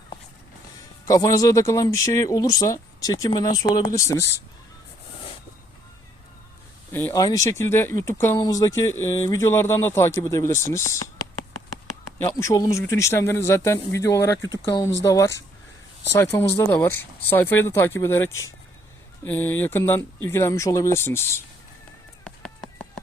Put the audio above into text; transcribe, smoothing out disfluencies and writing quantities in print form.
Kafanıza takılan bir şey olursa çekinmeden sorabilirsiniz. Aynı şekilde YouTube kanalımızdaki videolardan da takip edebilirsiniz. Yapmış olduğumuz bütün işlemlerin zaten video olarak YouTube kanalımızda var. Sayfamızda da var. Sayfayı da takip ederek yakından ilgilenmiş olabilirsiniz.